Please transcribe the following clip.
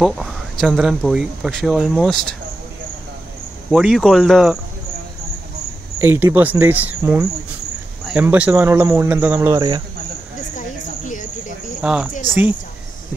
അപ്പോൾ ചന്ദ്രൻ പോയി. പക്ഷേ almost, what you call the 80% moon? 80% മൂണിന് എന്താ നമ്മൾ പറയുക? The sky is so clear today. We ആ, സി.